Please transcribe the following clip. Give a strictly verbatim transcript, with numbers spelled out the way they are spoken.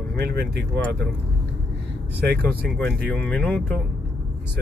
dos mil veinticuatro, seis con cincuenta y un minutos.